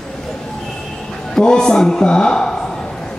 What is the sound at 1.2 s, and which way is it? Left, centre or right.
A man's voice, centre.